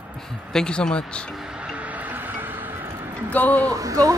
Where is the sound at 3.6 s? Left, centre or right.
Right.